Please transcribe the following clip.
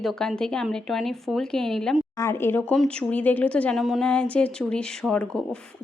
দোকান থেকে আমরা একটুখানি ফুল কিনে নিলাম। আর এরকম চুড়ি দেখলে তো যেন মনে হয় যে চুড়ির স্বর্গ। উফ।